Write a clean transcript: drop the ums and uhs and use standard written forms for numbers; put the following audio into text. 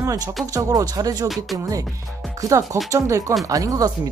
정말 적극적으로 잘해주었기 때문에 그닥 걱정될 건 아닌 것 같습니다.